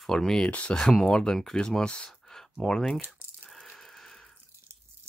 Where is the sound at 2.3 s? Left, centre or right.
Centre.